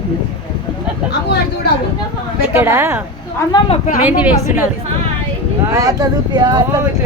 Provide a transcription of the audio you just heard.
ఇక్కడ మెహందీ వేస్తున్నారు.